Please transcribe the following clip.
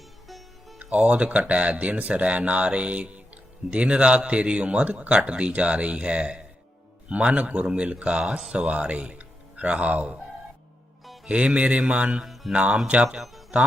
اودھ گھٹے دنس رہنا رے۔ دن رات تیری عمر گھٹدی جا رہی ہے۔ من گر مل کا سوارے۔ رہاؤ۔ ہے میرے من، نام جپ۔ تاں۔